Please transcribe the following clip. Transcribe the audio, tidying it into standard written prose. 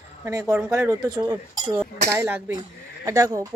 মানে গরমকালে রোদ তো গায়ে লাগবেই। আর দেখো।